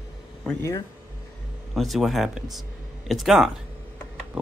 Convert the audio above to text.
Right here. Let's see what happens. It's gone.